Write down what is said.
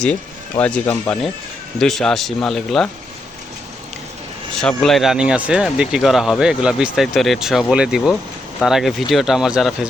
ওয়াইজি company 280 মাল, এগুলা সবগুলাই রানিং আছে, বিক্রি করা হবে। এগুলা বিস্তারিত রেট সহ বলে দিব। তার আগে ভিডিওটা আমার যারা ফেসবুক